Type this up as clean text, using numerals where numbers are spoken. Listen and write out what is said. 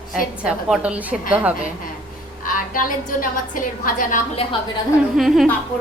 আচ্ছা, পটল সেদ্ধ হবে। হ্যাঁ, আর ডালের জন্য আমার ছেলের ভাজা না হলে হবে না, ধরো পাঁপড়।